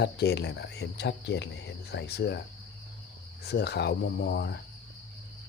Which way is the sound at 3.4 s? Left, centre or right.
Left.